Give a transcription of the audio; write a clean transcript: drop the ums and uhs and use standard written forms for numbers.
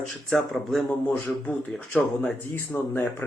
Ця проблема може бути, якщо вона дійсно не.